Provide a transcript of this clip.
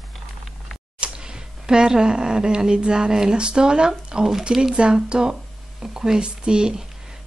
Per realizzare la stola ho utilizzato questi